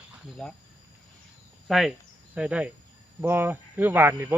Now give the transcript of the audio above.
นี่ละ ใช้ได้บ่คือหว่านนี่บ่